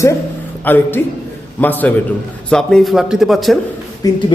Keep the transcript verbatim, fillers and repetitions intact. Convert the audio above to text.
আরও একটি master bedroom. So আপনি এই ফ্ল্যাটটিতে পাচ্ছেন তিনটি।